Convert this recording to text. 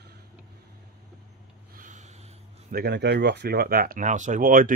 They're going to go roughly like that now. So what I do